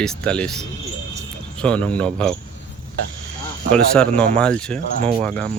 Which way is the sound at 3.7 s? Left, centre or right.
Centre.